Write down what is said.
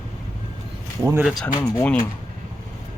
오늘의 차는 모닝.